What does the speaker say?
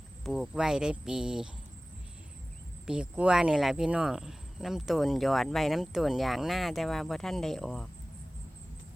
ปลูกไว้ได้ปี ปีกว่านี่แหละพี่น้อง น้ำต้นหยอดไว้น้ำต้นอย่างหน้าแต่ว่าบ่ท่านได้ออก